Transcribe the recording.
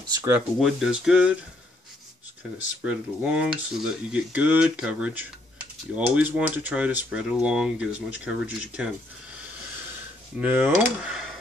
Scrap of wood does good. Just kind of spread it along so that you get good coverage. You always want to try to spread it along, get as much coverage as you can. Now,